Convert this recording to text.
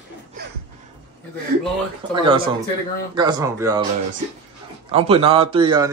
His ass blowing. I got some for y'all ass. I'm putting all three of y'all.